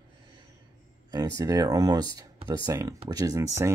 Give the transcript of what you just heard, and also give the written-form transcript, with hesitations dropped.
And you see they are almost the same, which is insane.